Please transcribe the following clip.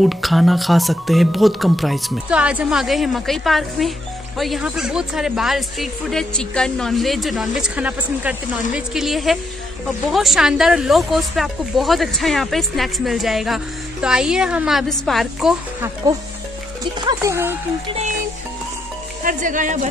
खाना खा सकते हैं बहुत कम प्राइस में। तो आज हम आ गए हैं मकई पार्क में और यहाँ पे बहुत सारे बाहर स्ट्रीट फूड है, चिकन, नॉनवेज, जो नॉनवेज खाना पसंद करते हैं नॉनवेज के लिए है और बहुत शानदार और लो कॉस्ट पे आपको बहुत अच्छा यहाँ पे स्नैक्स मिल जाएगा। तो आइए हम आप इस पार्क को आपको दिखाते हैं। हर जगह यहाँ।